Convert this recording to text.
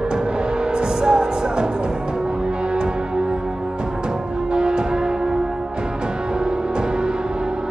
It's a sad, sad day.